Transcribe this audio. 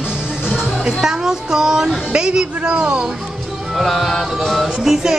Estamos con Baby Bro. Hola a todos. Dice